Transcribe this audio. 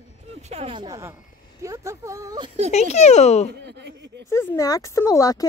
Beautiful. Thank you. This is Max the Moluccan.